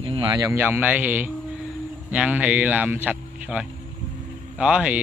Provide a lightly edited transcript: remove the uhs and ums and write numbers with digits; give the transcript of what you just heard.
Nhưng mà vòng vòng đây thì nhăn thì làm sạch rồi. Đó thì.